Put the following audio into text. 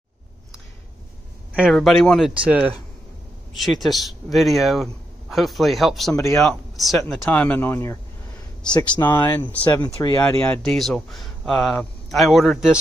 Hey everybody, wanted to shoot this video, hopefully help somebody out setting the timing on your 6.9 7.3 IDI diesel. I ordered this.